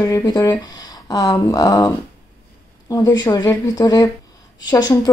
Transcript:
শরীরের ভিতরে শ্বসন।